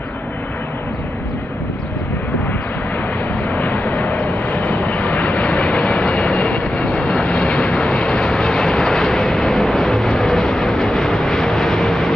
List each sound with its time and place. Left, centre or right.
3.4 s vehicle: left; by 12.1 s centre